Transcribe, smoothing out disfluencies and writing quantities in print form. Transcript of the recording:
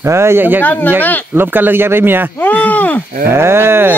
ຢາກລົມກັນເລື່ອງຢາກໄດ້ເມຍ.